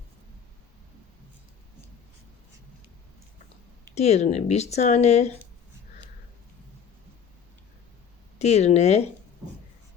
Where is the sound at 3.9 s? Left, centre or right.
Centre.